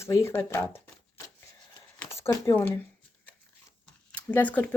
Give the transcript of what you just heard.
Своїх витрат. Скорпіони. Для скорпіонів.